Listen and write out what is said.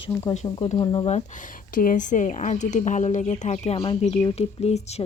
অসংখ্য অসংখ্য ধন্যবাদ, ঠিক আছে। আর যদি ভালো লেগে থাকে আমার ভিডিওটি প্লিজ।